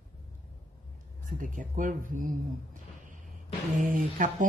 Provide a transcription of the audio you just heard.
Esse daqui é corvinho. Capão.